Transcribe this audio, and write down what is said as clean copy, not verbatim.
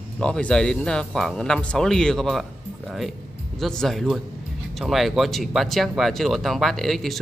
Nó phải dày đến khoảng 5-6 ly các bác ạ. Đấy, rất dày luôn. Trong này có chỉ bass check và chế độ tăng bass EX.